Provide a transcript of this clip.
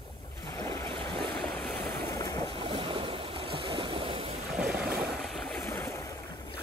(no speech)